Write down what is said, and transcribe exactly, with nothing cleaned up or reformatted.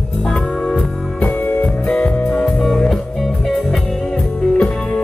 (no speech)